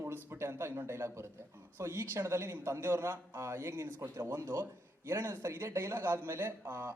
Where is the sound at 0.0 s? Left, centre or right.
Right.